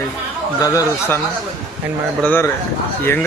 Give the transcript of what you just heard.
Brother son and my brother young.